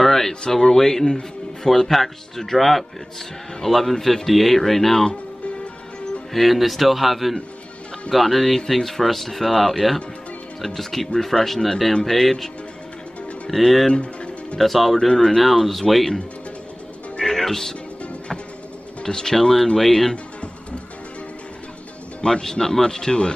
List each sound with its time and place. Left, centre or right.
0.0 s a sound: centre
0.5 s speech: centre
6.3 s speech: centre
13.5 s speech: centre
17.2 s music: centre
19.0 s speech: centre
22.2 s speech: centre